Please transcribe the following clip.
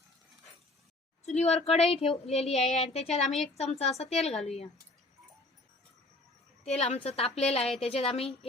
चुलीवर कढई ठेवलेली आहे आणि त्याच्यात आम्ही एक चमचा असं तेल घालूया. तेल आमचं तापलेलं आहे, त्याच्यात आम्ही.